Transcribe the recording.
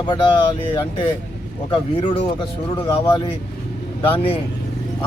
పడాలి అంటే ఒక వీరుడు, ఒక శూరుడు కావాలి. దాన్ని.